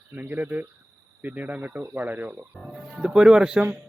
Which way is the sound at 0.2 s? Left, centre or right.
Right.